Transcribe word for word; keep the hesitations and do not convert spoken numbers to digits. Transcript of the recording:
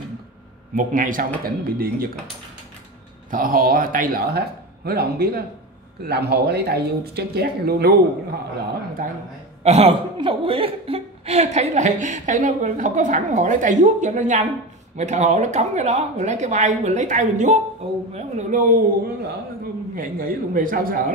Một ngày sau nó tỉnh, bị điện giật. Thợ hồ tay lỡ hết, mới đầu không biết á, làm hồ lấy tay vô chét chét luôn luôn, nó lỡ một tay. Ờ, không biết, thấy lại thấy nó không có phản hồ, lấy tay vuốt cho nó nhanh, mà thợ hồ nó cấm cái đó, mình lấy cái bay mình lấy tay mình vuốt, ồ nó lu nó lỡ, nghỉ nghỉ luôn, về sau sợ.